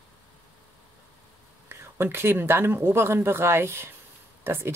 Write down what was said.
Und kleben dann im oberen Bereich das